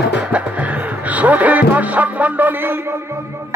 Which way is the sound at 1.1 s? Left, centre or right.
Right.